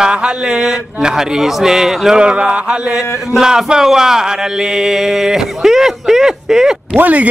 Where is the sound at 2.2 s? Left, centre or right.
Centre.